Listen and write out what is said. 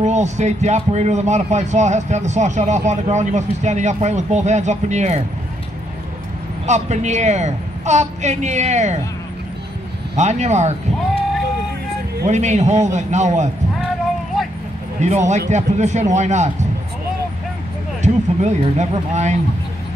Rules state the operator of the modified saw has to have the saw shut off on the ground. You must be standing upright with both hands up in the air. Up in the air. Up in the air. On your mark. What do you mean hold it? Now what? I don't like it. You don't like that position? Why not? A little too familiar. Too familiar. Never mind.